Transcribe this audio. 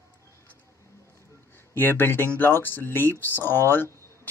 ये building blocks, leaves और।